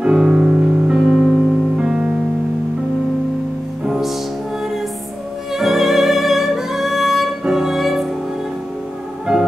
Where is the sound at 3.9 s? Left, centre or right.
Centre.